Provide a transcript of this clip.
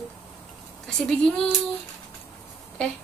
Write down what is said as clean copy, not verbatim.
Kasih begini.